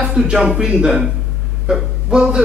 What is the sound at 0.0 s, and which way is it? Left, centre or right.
Speech, centre.